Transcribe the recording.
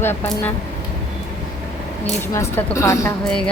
ব্যাপার না। ইলিশ মাছটা তো কাটা হয়ে গেল।